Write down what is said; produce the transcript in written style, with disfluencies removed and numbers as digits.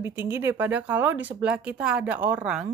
Lebih tinggi daripada kalau di sebelah kita ada orang.